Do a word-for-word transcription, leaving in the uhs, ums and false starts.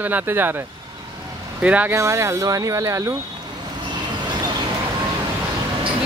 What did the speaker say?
बनाते जा रहे हैं। फिर आ गए हमारे हल्द्वानी वाले आलू।